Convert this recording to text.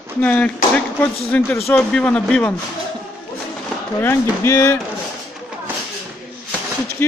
Не, всеки, който се заинтересува, бива набиван. Калоян ги бие всички.